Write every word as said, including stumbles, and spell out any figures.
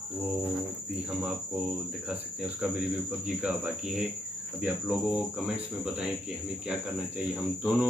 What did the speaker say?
वो भी हम आपको दिखा सकते हैं। उसका भी रिव्यू पबजी का बाकी है। अभी आप लोगों कमेंट्स में बताएं कि हमें क्या करना चाहिए। हम दोनों।